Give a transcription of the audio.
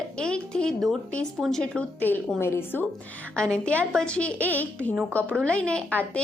1થી 1.5 teaspoon જેટલું તેલ ઉમેરીશું અને ત્યાર પછી એક ભીનું કપડું લઈને આ